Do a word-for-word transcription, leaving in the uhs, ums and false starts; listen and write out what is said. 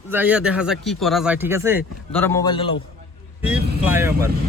যাইয়া দেখা যাক কি করা যায়, ঠিক আছে? ধরো মোবাইল লাও। ফ্লাইওভার।